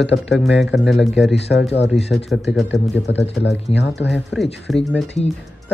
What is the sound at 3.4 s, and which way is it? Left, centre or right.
Speech, left.